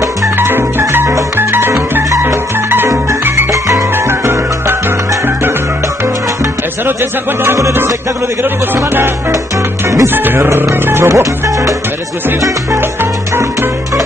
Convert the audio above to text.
Esta noche en San Juan de Aragón, el espectáculo de Jerónimo Zavala. Mr. Robot. En exclusiva.